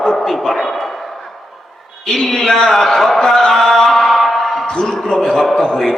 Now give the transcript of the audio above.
করতেই পারে। ইল্লা খাতা, ভুলক্রমে হত্যা হয়ে।